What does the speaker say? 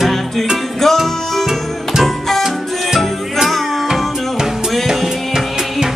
After you've gone, after you've gone away.